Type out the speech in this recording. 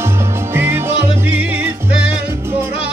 Igual dice el corazón.